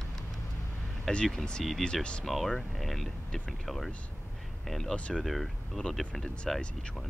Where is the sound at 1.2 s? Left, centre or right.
Centre.